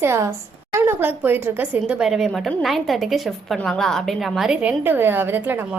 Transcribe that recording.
7 o'clock போயிட்டு இருக்க சிந்து பைரவியை மட்டும் 9:30க்கு ஷிஃப்ட் பண்ணுவாங்களா அப்படின்ற மாதிரி ரெண்டு விதத்தில் நம்ம.